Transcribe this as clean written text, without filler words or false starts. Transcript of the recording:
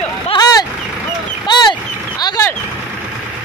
બસ બસ, આગળ.